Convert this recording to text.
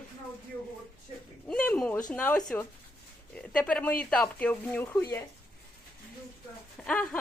Можна від його відчепити. Не можна, ось о. Тепер мої тапки обнюхує. Ну так. Ага.